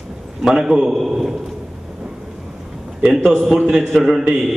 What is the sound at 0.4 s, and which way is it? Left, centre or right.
Speech, centre.